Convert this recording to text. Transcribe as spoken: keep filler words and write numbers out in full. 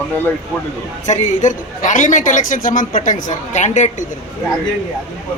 ಮೊನ್ನೆಲ್ಲ ಇಟ್ಕೊಂಡಿದ್ರು. ಸರ್, ಇದ್ರದ್ದು parliament election ಸಂಬಂಧಪಟ್ಟಂಗೆ ಸರ್, ಕ್ಯಾಂಡಿಡೇಟ್ ಇದ್ರದ್ದು.